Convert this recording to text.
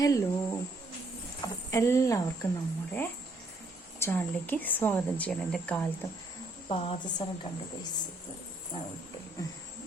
Hello, അപ്പം എല്ലാവർക്കും നമ്മുടെ ചാനലിലേക്ക് സ്വാഗതം ചെയ്യണം. എന്റെ കാലത്ത് പാദസരം കണ്ടു ഗൈസ്.